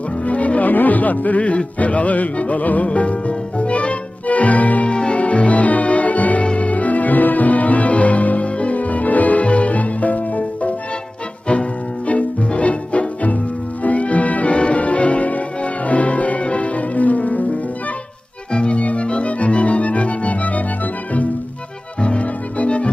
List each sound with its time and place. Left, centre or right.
0.2 s music: left
4.9 s music: left
12.1 s music: left
18.5 s music: left